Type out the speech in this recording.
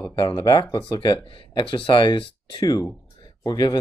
A pat on the back. Let's look at exercise 2. We're given